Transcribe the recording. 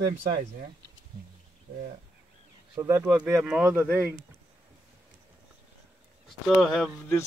Same size, yeah? Yeah. So that was their mother. They still have this.